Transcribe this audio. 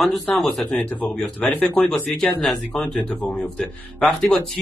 من دوست ندارم واسهتون اتفاق بیفته، ولی فکر کنید واسه یکی از نزدیکانتون اتفاق میفته. وقتی با تیر.